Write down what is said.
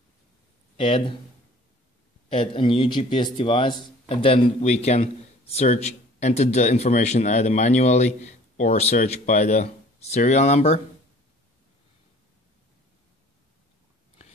Add a new GPS device, and then we can search, enter the information either manually or search by the serial number.